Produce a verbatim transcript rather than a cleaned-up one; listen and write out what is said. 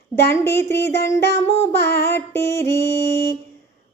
దండి త్రిదండము బట్టిరి.